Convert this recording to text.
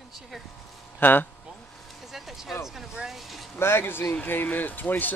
Chair. Huh? Is that that chair that's gonna break? Magazine came in at 27.